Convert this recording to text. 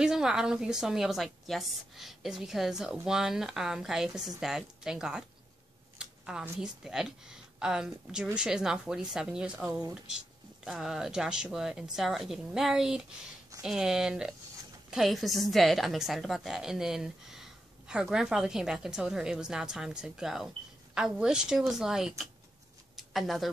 Reason why, I don't know if you saw me, I was like, yes, is because one, Caiaphas is dead. Thank God. He's dead. Jerusha is now 47 years old. Joshua and Sarah are getting married, and Caiaphas is dead. I'm excited about that. And then her grandfather came back and told her it was now time to go. I wish there was like another